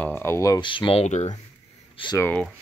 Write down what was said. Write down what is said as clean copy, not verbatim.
A low smolder. So